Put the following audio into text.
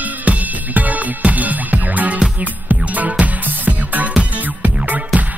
(no speech)